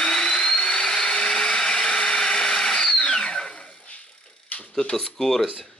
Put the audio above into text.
Вот это скорость.